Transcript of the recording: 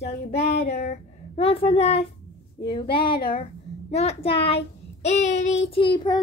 So you better run for life. You better not die. Any.